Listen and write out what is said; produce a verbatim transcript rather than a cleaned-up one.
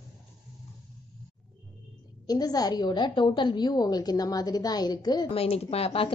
இந்த சாரியோட total view உங்களுக்கு இந்த மாதிரி தான் இருக்கு. நம்ம இன்னைக்கு பார்க்க.